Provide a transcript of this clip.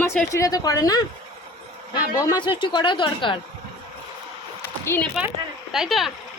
ষষ্ঠীটা তো করে না। হ্যাঁ, বৌমা ষষ্ঠী করাও দরকার। কি নেপাল, তাই তো?